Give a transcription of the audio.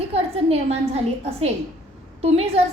अडचण निर्माण झाली असेल, तुम्ही जर.